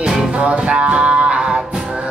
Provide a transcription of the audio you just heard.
こたつ。